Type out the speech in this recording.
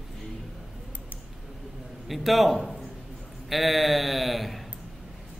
Então,